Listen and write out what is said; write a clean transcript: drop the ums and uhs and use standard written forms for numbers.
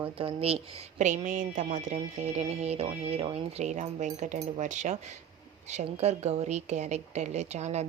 అవుతుంది. Prema Entha Madhuram serial hero heroine Sriram Venkat and Varsha Shankar Gauri క్యారెక్టర్లు చాలా.